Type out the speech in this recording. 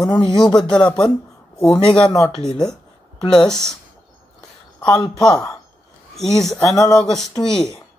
म्हणून यूबद्दल आपण omega not लिहिलं, plus alpha is analogous to A.